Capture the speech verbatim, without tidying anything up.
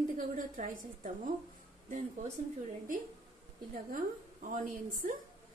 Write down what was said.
కూడా ట్రై చేస్తాము. దానికోసం చూడండి, ఇలాగా ఆనియన్స్.